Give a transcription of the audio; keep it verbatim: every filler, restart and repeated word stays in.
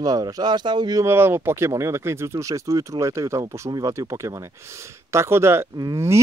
Šta, šta, idemo da vadimo Pokemon. I onda klinci ustaju u šest ujutru, letaju tamo po šumi, vataju Pokemone. Tako da nije.